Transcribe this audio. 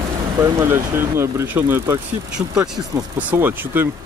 Поймали очередное обреченное такси. Почему таксист нас посылает? Что-то им